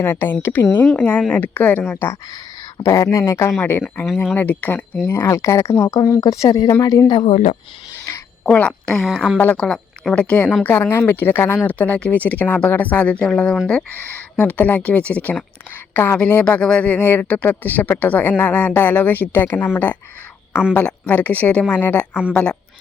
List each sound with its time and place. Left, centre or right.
0.0 s a woman's voice: left
1.9 s a woman's voice: left
2.7 s speech: left
3.6 s a woman's voice: left
5.3 s speech: left
5.8 s speech: left
6.5 s speech: left
6.8 s speech: left
8.4 s a woman's voice: centre
8.9 s a woman's voice: centre
10.2 s a woman's voice: centre
10.7 s a woman's voice: left; by 22.5 s centre